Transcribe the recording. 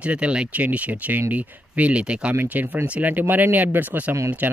నచ్చితే లైక్ చేయండి, షేర్ చేయండి, వీలైతే కామెంట్ చేయండి ఫ్రెండ్స్. ఇలాంటి మరిన్ని అప్డేట్స్ కోసం మన ఛానల్.